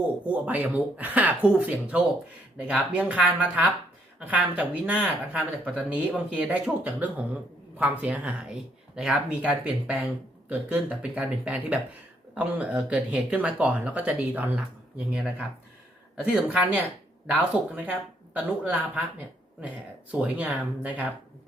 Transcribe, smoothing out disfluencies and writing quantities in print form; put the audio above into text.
คู่อบายมุข คู่เสี่ยงโชคนะครับมีอังคารมาทับ อังคารมาจากวินาศอังคารมาจากปัตตานีบางทีได้โชคจากเรื่องของความเสียหายนะครับ มีการเปลี่ยนแปลงเกิดขึ้น แต่เป็นการเปลี่ยนแปลงที่แบบต้องเกิดเหตุขึ้นมาก่อน แล้วก็จะดีตอนหลังอย่างเงี้ยนะครับ และที่สำคัญเนี่ยดาวศุกร์นะครับ ตนุลาภะเนี่ยแหมสวยงามนะครับ